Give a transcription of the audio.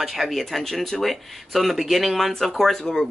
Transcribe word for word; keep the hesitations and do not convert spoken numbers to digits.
Much heavy attention to it. So in the beginning months, of course, we were